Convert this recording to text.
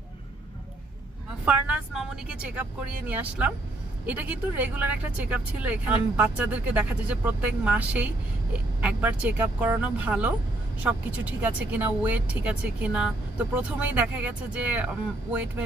Farnaz মামুনিকে check up করিয়ে নিয়ে আসলাম। এটা কিন্তু রেগুলার একটা চেক আপ ছিল। এখানে বাচ্চাদেরকে দেখা যায় যে প্রত্যেক মাসেই একবার চেক আপ করানো ভালো, সবকিছু ঠিক আছে কিনা, ওয়েট ঠিক আছে কিনা। তো প্রথমেই দেখা গেছে যে ওয়েট।